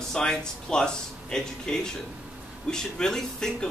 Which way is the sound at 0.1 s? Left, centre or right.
Centre.